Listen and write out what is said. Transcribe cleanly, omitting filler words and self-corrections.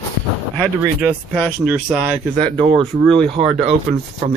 I had to readjust the passenger side because that door is really hard to open from